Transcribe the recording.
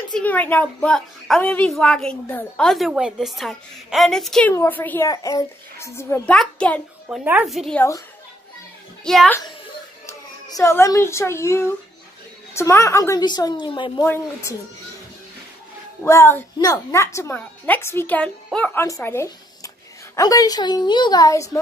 See me right now, but I'm gonna be vlogging the other way this time. And it's King Warfare here, and we're back again with another video. Yeah. So let me show you. Tomorrow I'm gonna be showing you my morning routine. Well, no, not tomorrow. Next weekend or on Friday, I'm going to show you guys my